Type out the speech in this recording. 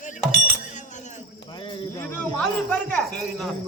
இது மாதிரி பாருங்க. சரிண்ணா.